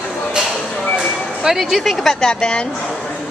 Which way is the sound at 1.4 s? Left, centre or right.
Centre.